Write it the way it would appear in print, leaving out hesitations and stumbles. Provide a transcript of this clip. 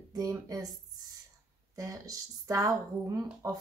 Dem ist der Star Room.